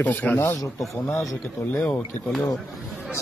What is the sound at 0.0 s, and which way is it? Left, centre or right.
Speech, left.